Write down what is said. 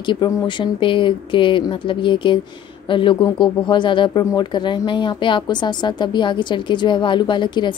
की प्रमोशन पे के मतलब ये कि लोगों को बहुत ज़्यादा प्रमोट कर रहे हैं। मैं यहाँ पे आपको साथ साथ अभी आगे चल के जो है वो आलू पालक की।